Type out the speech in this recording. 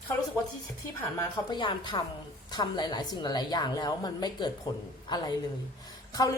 เขารู้สึกว่าที่ผ่านมาเขาพยายามทำหลาย ๆ สิ่งหลาย ๆ อย่างแล้วมันไม่เกิดผลอะไรเลย เขาเลย